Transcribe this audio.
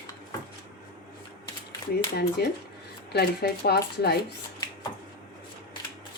Please angel, clarify past lives.